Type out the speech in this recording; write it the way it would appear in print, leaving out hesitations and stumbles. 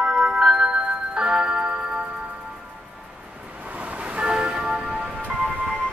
(no speech)